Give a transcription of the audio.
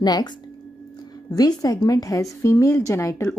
Next, which segment has female genital